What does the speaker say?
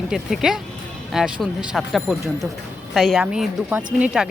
3টে থেকে সন্ধ্যে 7টা পর্যন্ত। তাই আমি 2-5 মিনিট আগে।